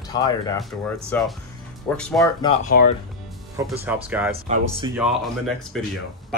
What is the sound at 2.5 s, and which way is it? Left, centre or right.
Speech, left.